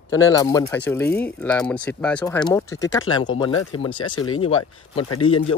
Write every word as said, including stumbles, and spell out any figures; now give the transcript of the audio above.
Cho nên là mình phải xử lý là mình xịt ba số hai mốt. Thì cái cách làm của mình ấy, thì mình sẽ xử lý như vậy. Mình phải đi dinh dưỡng.